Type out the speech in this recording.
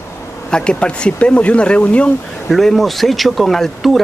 A que participemos de una reunión, lo hemos hecho con altura.